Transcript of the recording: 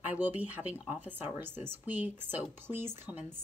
I will be having office hours this week, so please come and